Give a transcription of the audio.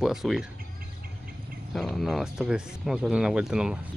Pueda subir. No, no, esta vez vamos a darle una vuelta nomás.